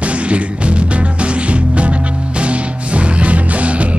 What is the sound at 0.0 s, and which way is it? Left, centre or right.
Music, right.